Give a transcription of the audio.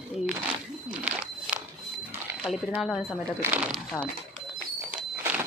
ഈ പള്ളിപ്പെരുന്നാളിന് വന്ന സമയത്തൊക്കെ കിട്ടില്ലേ സാധനം.